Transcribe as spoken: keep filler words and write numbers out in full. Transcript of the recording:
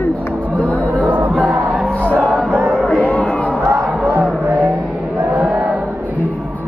Little black submarine operator.